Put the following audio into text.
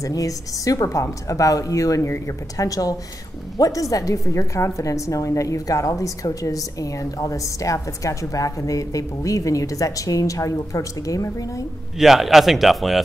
And he's super pumped about you and your potential. What does that do for your confidence, knowing that you've got all these coaches and all this staff that's got your back and they believe in you? Does that change how you approach the game every night? Yeah, I think definitely. I